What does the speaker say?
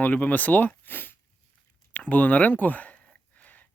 Любиме село. Були на ринку.